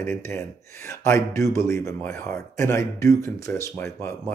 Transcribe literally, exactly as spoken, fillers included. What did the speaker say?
and ten. I do believe in my heart, and I do confess my, my, my